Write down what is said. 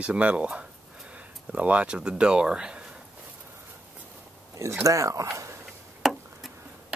Piece of metal, and the latch of the door is down.